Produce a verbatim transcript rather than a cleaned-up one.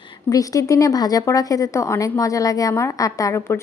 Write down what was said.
বৃষ্টির দিনে ভাজা পোড়া খেতে তো অনেক মজা লাগে আমার, আর তার উপর।